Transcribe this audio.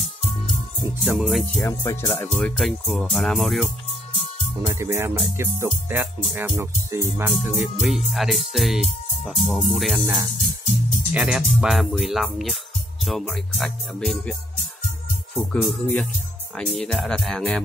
Chào mừng anh chị em quay trở lại với kênh của Hà Nam Audio. Hôm nay thì bên em lại tiếp tục test một em lọc xì mang thương hiệu Mỹ ADC và có model là SS315 nhé, cho một anh khách ở bên huyện Phù Cừ, Hưng Yên. Anh ấy đã đặt hàng em.